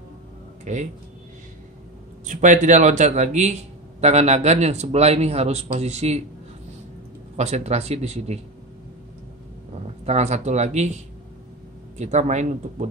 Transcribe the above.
Oke. Supaya tidak loncat lagi, tangan Agan yang sebelah ini harus posisi konsentrasi di sini. Nah, tangan satu lagi kita main untuk.